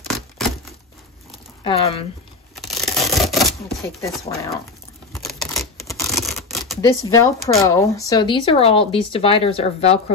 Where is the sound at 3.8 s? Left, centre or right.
Centre.